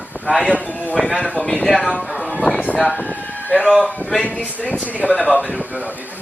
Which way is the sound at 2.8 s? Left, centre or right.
Centre.